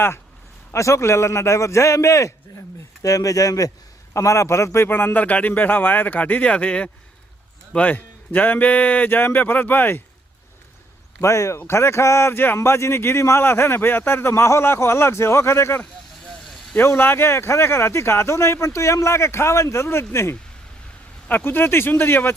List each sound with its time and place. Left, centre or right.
0.7 s a man's voice: left
4.1 s speech: left
4.9 s speech: left
5.1 s a man's voice: left
11.2 s speech: left
11.7 s speech: left
13.4 s speech: left
14.4 s speech: left
16.8 s speech: left
21.2 s speech: left